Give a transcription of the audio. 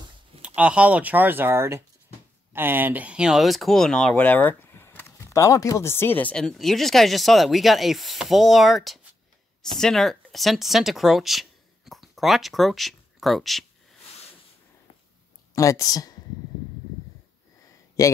a holo Charizard, and, you know, it was cool and all or whatever. But I want people to see this, and you just guys just saw that we got a full art Centiskorch. Croach. Let's. Yeah,